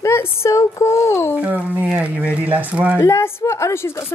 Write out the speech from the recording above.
That's so cool. Come here, you ready? Last one. Last one. Oh no, she's got some.